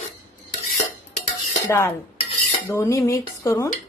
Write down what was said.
दाल दोन्ही मिक्स करून.